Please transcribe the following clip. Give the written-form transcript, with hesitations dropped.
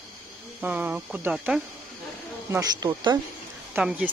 Куда-то, на что-то. Там есть.